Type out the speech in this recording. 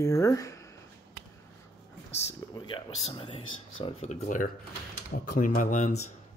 Here. Let's see what we got with some of these. Sorry for the glare. I'll clean my lens.